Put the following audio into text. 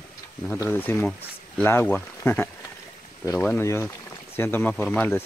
Nosotros decimos el agua, pero bueno, yo siento más formal decir.